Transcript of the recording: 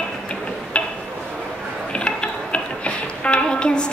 I can.